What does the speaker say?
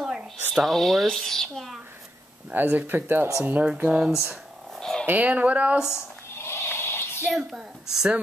Star Wars? Yeah. Isaac picked out some Nerf guns. And what else? Simba.